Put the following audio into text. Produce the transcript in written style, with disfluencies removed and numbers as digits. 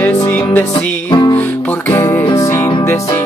Sin decir, porque sin decir.